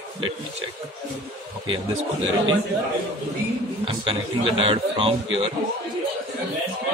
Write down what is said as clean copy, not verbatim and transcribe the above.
Let me check. Okay, yeah, this polarity. I'm connecting the diode from here.